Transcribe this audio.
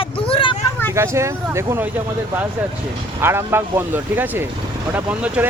ঠিক আছে, দেখুন ওই যে আমাদের বাস যাচ্ছে আরামবাগ বন্দর, ঠিক আছে, ওটা বন্দর চলে।